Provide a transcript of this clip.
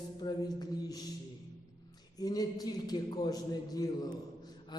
Найсправедливіші. І не тільки кожне діло, а